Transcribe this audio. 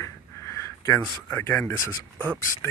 Again, this is upstate.